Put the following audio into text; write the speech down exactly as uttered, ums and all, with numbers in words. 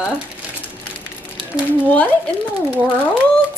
What in the world?